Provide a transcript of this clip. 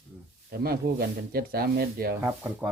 แต่มาคู่กันเป็น73เม็ดเดียว ครับกันกอด